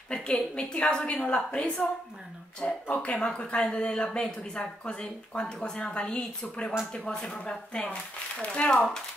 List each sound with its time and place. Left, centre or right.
0.1 s speech: centre
3.2 s speech: centre